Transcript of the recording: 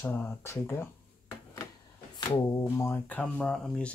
Trigger. For my camera, I'm using